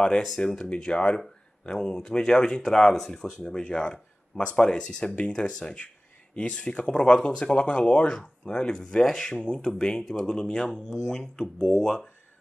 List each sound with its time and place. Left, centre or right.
0.4 s speech: centre